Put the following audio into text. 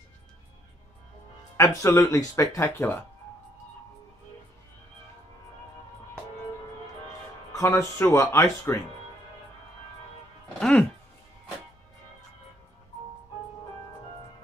Absolutely spectacular. Connoisseur ice cream.